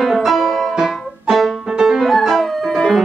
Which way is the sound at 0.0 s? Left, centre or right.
Centre.